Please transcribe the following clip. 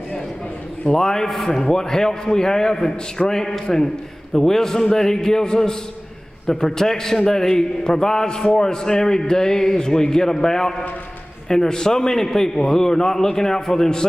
Life and what health we have and strength and the wisdom that He gives us, the protection that He provides for us every day as we get about. And there's so many people who are not looking out for themselves.